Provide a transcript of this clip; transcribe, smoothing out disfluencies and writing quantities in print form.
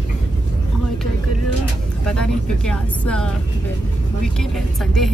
और ट्राई कर रही हूँ, पता नहीं क्योंकि आज वीकेंड है, संडे है।